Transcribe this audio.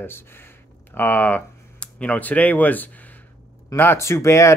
You know, today was not too bad.